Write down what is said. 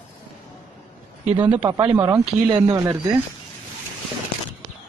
இது வந்து பப்பாளி மரம், கீழே இருந்து வளருது.